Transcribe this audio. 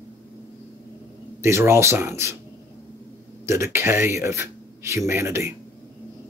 These are all signs. The decay of humanity.